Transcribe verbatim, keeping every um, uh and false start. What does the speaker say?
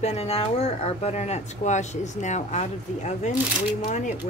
Been an hour. Our butternut squash is now out of the oven. We want it